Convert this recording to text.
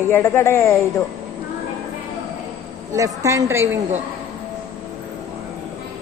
ಎಡಗಡೆ ಇದು left hand driving.